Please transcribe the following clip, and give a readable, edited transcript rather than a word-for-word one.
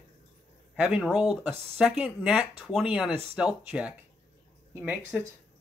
Having rolled a second nat 20 on his stealth check, he makes it.